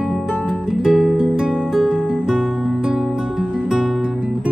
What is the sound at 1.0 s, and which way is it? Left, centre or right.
Music, centre.